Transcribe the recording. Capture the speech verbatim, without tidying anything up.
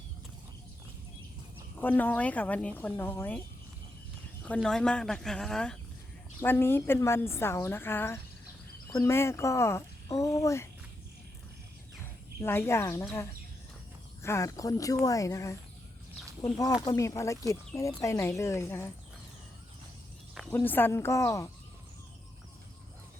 คนน้อยค่ะวันนี้คนน้อย คนน้อยมากนะคะ วันนี้เป็นวันเสาร์นะคะ คุณแม่ก็ โอ้ย หลายอย่างนะคะ ขาดคนช่วยนะคะ คุณพ่อก็มีภารกิจไม่ได้ไปไหนเลยนะคะ คุณซันก็